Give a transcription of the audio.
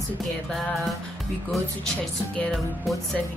Together, we go to church together, we both serve.